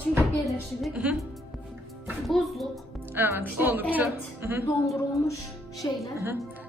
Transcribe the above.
Çünkü yerleştirdik. Buzluk, Evet, işte oldukça. Et, dondurulmuş şeyler.